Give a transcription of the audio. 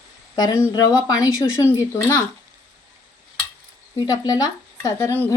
कारण रवा पाणी शोषून घेतो ना. पीठ आपल्याला साधारण.